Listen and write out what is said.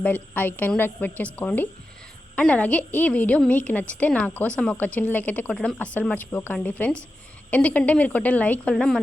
Bell icon కూడా activate చేసుకోండి. And అలాగే ఈ వీడియో మీకు నచ్చితే నా కోసం ఒక చిన్న లైక్ అయితే కొట్టడం అస్సలు మర్చిపోకండి ఫ్రెండ్స్. ఎందుకంటే మీరు కొట్టే లైక్ వలన మన